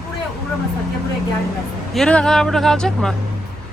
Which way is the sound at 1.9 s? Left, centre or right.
Centre.